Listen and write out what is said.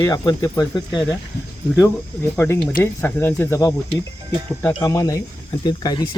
आपण ते परफेक्ट आहे. व्हिडिओ रेकॉर्डिंगमध्ये सगळ्यांचे जबाब होतील, ते फुटता कामा नाही आणि ते कायदेशीर.